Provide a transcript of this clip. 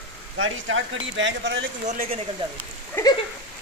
गाड़ी स्टार्ट खड़ी है, बैंड पर ले कोई और लेके निकल जावे।